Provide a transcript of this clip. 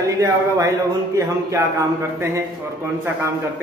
गया होगा भाई लोगों की हम क्या काम करते हैं और कौन सा काम करते।